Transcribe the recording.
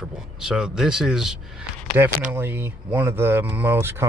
So this is definitely one of the most